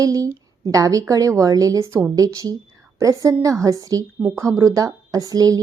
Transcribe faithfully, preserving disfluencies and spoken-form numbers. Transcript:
डावीकडे वळलेले सोंडेची, प्रसन्न हसरी मुखमुद्रा असलेली.